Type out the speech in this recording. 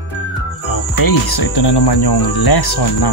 Okay, so ito na naman yung lesson.